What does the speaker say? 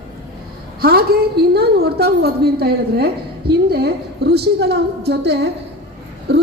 ಹಾಗೆ ಇನ್ನ ನೋಡ್ತಾ ಹೋದ್ವಿ ಅಂತ ಹೇಳಿದ್ರೆ, ಹಿಂದೆ ಋಷಿಗಳ ಜೊತೆ.